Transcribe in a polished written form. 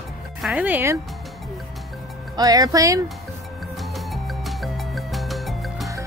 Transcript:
Hi, Leighton. Oh, airplane?